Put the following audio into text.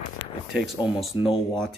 It takes almost no water.